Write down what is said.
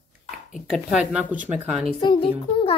इकट्ठा इतना कुछ मैं खा नहीं सकती हूँ।